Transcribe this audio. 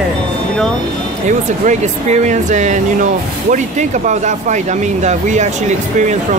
You know, it was a great experience, and you know, what do you think about that fight? I mean, that we actually experienced from.